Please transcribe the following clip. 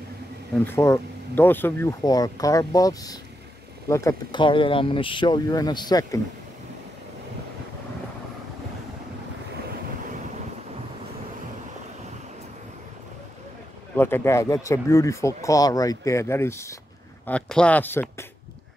And for those of you who are car buffs, look at the car that I'm going to show you in a second. Look at that. That's a beautiful car right there. That is a classic.